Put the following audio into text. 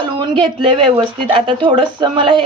हलवून घेतले व्यवस्थित. आता थोडंसं मला हे.